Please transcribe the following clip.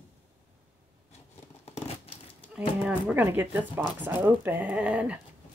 And we're going to get this box open.